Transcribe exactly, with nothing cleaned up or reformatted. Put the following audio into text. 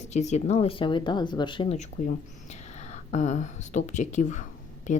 Чи з'єдналися ви, да, з вершиночкою е, стовпчиків.